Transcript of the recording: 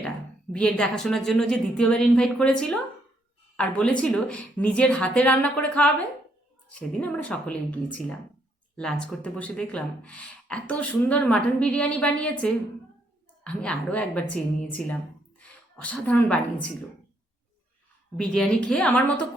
বিয়ের দেখাশোনার জন্য যে দ্বিতীয়বার ইনভাইট করেছিল আর বলেছিল নিজের হাতে রান্না করে খাওয়াবে, সেদিন আমরা সকলেই গিয়েছিলাম। লাঞ্চ করতে বসে দেখলাম এত সুন্দর মাটন বিরিয়ানি বানিয়েছে, আমি আরও একবার চেয়ে নিয়েছিলাম। অসাধারণ বানিয়েছিল। বিরিয়ানি খেয়ে আমার মতো।